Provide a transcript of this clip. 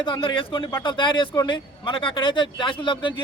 అందరూ వేసుకోండి, బట్టలు తయారు చేసుకోండి. మనకు అక్కడైతే ట్యాక్సులు తగ్గుతాయి.